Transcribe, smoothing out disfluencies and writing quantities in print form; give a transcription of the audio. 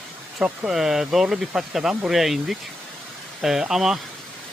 Çok zorlu bir patikadan buraya indik. Ama